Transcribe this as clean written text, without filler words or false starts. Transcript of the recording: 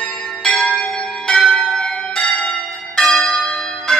(no speech)